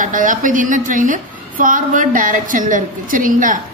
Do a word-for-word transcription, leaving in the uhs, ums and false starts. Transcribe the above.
ஆகுது. அப்போ இது என்ன ட்ரெயின்? ஃபார்வர்ட் டைரக்ஷன்ல இருக்கு, சரிங்களா?